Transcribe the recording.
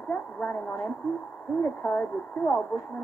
Running on Empty, Peter Code with Two Old Bushmen.